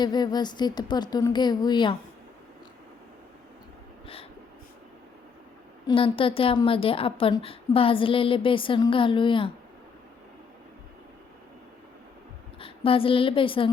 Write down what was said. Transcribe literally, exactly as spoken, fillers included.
व्यवस्थित परतून घेऊया. नंतर त्यामध्ये आपण भाजलेले बेसन घालूया. भाजलेले बेसन.